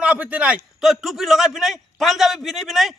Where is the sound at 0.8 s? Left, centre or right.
Centre.